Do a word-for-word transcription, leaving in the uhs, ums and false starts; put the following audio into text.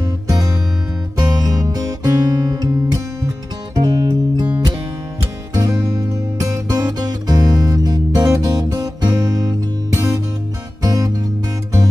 (no speech)